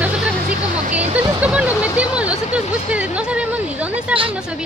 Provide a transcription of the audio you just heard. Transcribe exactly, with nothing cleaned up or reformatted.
Nosotros así como que, entonces, ¿cómo los metemos? Los otros huéspedes no sabemos ni dónde estaban, no sabíamos.